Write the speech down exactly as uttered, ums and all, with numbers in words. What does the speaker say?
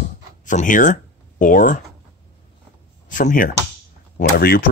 From here or from here, whatever you prefer.